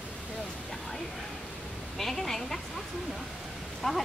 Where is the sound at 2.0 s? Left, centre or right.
Centre.